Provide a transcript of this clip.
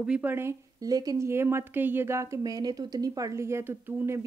भी पढ़ें, लेकिन ये मत कहिएगा कि मैंने तो इतनी पढ़ ली है तो तूने भी।